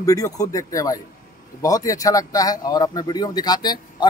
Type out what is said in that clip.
Video खुद देखते हैं भाई, तो बहुत ही अच्छा लगता है और अपने वीडियो में दिखाते हैं। और